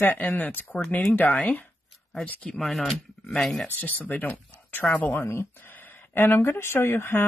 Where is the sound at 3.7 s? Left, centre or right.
Left.